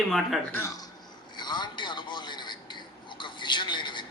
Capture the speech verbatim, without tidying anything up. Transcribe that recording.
మాట్లాడుతున్నాను. ఎలాంటి అనుభవం లేని వ్యక్తి, ఒక విజన్ లేని వ్యక్తి.